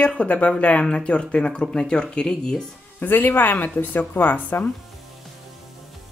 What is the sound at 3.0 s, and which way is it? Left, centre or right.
Speech, left.